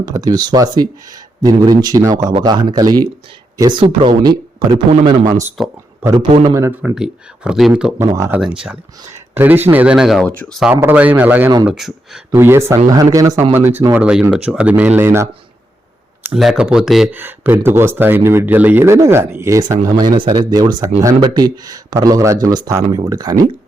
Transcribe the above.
ప్రతి విశ్వాసి దీని గురించి నా ఒక అవగాహన కలిగి యేసు ప్రభువుని పరిపూర్ణమైన మనసుతో, పరిపూర్ణమైనటువంటి హృదయంతో మనం ఆరాధించాలి. ట్రెడిషన్ ఏదైనా కావచ్చు, సాంప్రదాయం ఎలాగైనా ఉండొచ్చు, నువ్వు ఏ సంఘానికైనా సంబంధించిన వాడు అయి ఉండొచ్చు, అది మెయిన్ అయినా లేకపోతే పెంతుకోస్తా, ఇండివిజువల్ ఏదైనా కానీ, ఏ సంఘమైనా సరే దేవుడు సంఘాన్ని బట్టి పరలోక రాజ్యంలో స్థానం ఇవ్వడు. కానీ